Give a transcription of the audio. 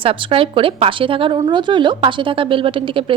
Subscribe করে পাশে থাকার অনুরোধ রইল। পাশে থাকা বেল বাটনটিকে প্রেস।